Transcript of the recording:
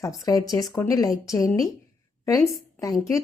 Subscribe చేసుకోండి, like చేయండి friends. Thank you.